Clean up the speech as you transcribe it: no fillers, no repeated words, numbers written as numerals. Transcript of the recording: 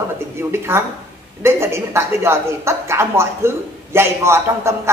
Và tình yêu đích thắng. Đến thời điểm hiện tại bây giờ thì tất cả mọi thứ dày vò trong tâm.